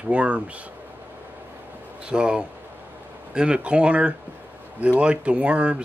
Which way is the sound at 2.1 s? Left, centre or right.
Centre.